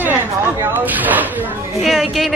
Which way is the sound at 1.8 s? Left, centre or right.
Centre.